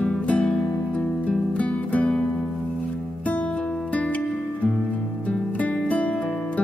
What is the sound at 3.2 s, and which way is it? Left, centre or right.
Music, left.